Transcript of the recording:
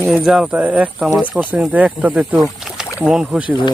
এই জালটা একটা মাছ পড়ছে, কিন্তু একটাতে তো মন খুশি হয়ে।